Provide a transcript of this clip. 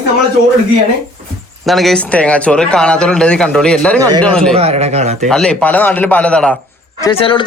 നമ്മൾ ചോറ് എടുക്കുകയാണ്. ഇതാണ് ഗൈസ് തേങ്ങാച്ചോറ്. കാണാത്തവരുണ്ട്, കണ്ടോളി. എല്ലാരും കണ്ടോളല്ലേ? അല്ലേ? പല നാട്ടിലും പലതാടാ. ചിലടത്ത്.